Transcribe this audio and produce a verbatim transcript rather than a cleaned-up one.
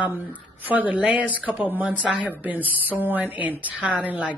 Um, for the last couple of months, I have been sewing and tiling like